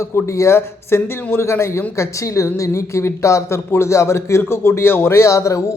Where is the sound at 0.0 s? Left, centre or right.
Left.